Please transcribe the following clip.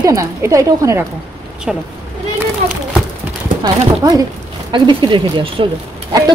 এটা না, এটা এটা ওখানে রাখো, চলো। হ্যাঁ হ্যাঁ বাবা, আগে বিস্কিট রেখে দিয়ে আসো, চলো। একটা।